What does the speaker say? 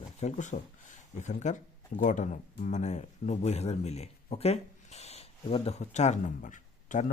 খেয়াল করছো? এখানকার গড়টা মানে 90,000 মিলে। ওকে, এবার দেখো 4 নাম্বার। 4।